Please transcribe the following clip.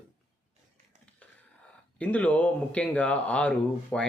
ఇందులో ముఖ్యంగా 6.